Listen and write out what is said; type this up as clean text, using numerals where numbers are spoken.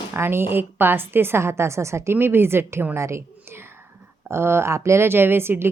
आणि एक 5 ते 6 तासासाठी मी भिजत ठेवणार आहे. आपल्याला ज्यावेळेस इडली.